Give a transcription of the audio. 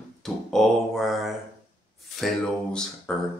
To our fellows Earth.